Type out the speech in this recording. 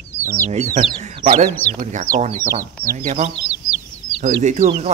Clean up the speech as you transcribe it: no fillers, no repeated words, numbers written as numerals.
Đấy, bạn ơi, con gà con này các bạn. Đấy, đẹp không? Hơi dễ thương các bạn.